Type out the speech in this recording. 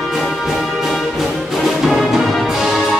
(no speech)